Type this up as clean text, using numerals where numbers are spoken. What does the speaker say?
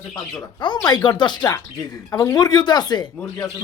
5 জোড়া। ও মাই গড, 10টা। জি জি। এবং মুরগিও তো আছে। মুরগি আছে।